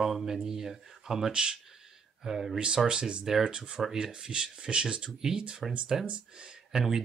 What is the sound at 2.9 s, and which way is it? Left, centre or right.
Speech, right.